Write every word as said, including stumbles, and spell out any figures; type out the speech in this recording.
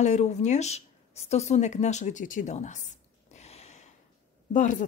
Ale również stosunek naszych dzieci do nas. Bardzo